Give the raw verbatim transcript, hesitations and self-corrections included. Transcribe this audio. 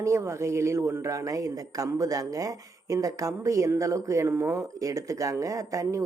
தானிய வகைகளில் ஒன்றான இந்த கம்பு தாங்க. இந்த கம்பு எந்த அளவுக்கு வேணுமோ எடுத்துக்காங்க. தண்ணி.